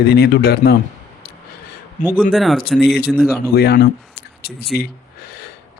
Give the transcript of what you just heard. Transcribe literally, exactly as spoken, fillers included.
ഇതിനെ തുടർന്ന് മുകുന്ദൻ അർച്ചനയെ ചെന്ന് കാണുകയാണ്. ചേച്ചി.